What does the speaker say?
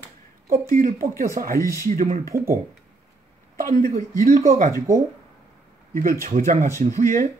껍데기를 벗겨서 IC 이름을 보고 딴 데 읽어가지고 이걸 저장하신 후에.